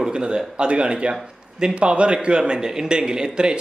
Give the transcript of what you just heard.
കൊടുക്കുന്നത് അത് കാണിക്കാം. Then power requirement ഉണ്ടെങ്കിൽ എത്ര.